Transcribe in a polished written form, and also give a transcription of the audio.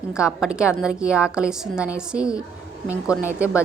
ఇంకా అప్పటికే అందరికీ ఆకలి ఇస్తుందనేసి మేము కొన్ని అయితే.